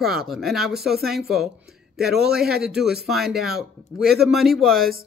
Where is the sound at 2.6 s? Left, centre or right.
Centre.